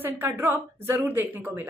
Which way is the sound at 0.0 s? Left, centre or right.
Right.